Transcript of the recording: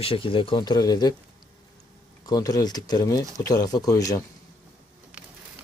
Bu şekilde kontrol edip kontrol ettiklerimi bu tarafa koyacağım.